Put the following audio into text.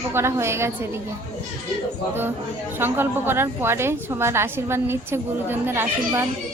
করা হয়ে গেছে এদিকে। তো সংকল্প করার পরে সবার আশীর্বাদ নিচ্ছে, গুরুজনদের আশীর্বাদ।